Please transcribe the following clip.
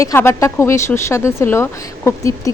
এই খাবারটা খুবই সুস্বাদু ছিল, খুব তৃপ্তি।